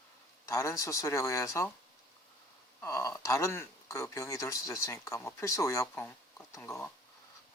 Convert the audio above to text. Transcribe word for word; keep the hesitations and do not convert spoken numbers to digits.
다른 수술에 의해서 어, 다른 그 병이 될 수도 있으니까 뭐 필수 의약품 같은 거.